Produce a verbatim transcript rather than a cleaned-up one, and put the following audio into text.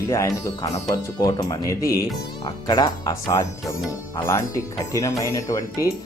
ఆయనకు కనపరుచుకోవటం అనేది అక్కడ అసాధ్యము. అలాంటి కఠినమైనటువంటి.